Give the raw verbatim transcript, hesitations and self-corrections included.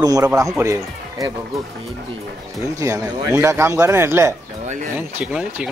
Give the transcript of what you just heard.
ડુંગર પર શું કરીએ? એ ભગો કીમતી. કેમ છે? ઊંડા કામ કરે ને એટલે. ચીકણો ચીકણો.